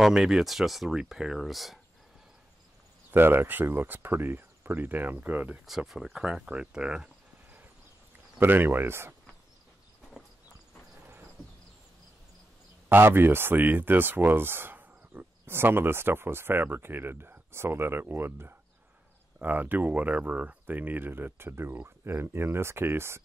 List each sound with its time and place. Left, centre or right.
0.0 s speech: centre
3.1 s speech: right
5.9 s speech: centre
8.4 s speech: right
12.9 s speech: right